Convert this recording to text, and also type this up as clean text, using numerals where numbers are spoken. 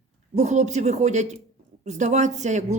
Бо хлопці виходять здаватися, як було.